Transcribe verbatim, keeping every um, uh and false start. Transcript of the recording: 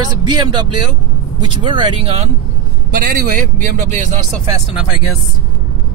There's a B M W, which we're riding on. But anyway, B M W is not so fast enough, I guess.